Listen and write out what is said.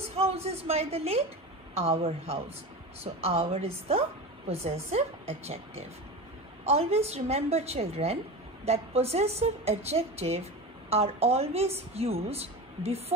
House is by the lake? Our house. So our is the possessive adjective. Always remember, children, that possessive adjective are always used before.